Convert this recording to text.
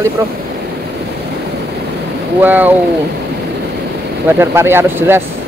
Bro. Wow. Wadar pari arus deras.